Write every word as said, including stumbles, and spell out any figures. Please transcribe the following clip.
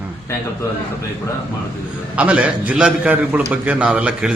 Tanker ಅಲ್ಲಿ supply ಕೂಡ ಮಾಡ್ತಿದ್ದೀವಿ ಸರ್. ಆಮೇಲೆ ಜಿಲ್ಲಾಧಿಕಾರಿಗಳ ಬಗ್ಗೆ ನಾವೆಲ್ಲ ಕೇಳಿದ್ವಿ.